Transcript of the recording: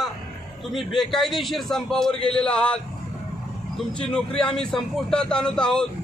तुम्ही बेकायदेशीर संपावर गेलेला आहात. तुमची नोकरी आम्ही संपुष्टात आणत आहोत.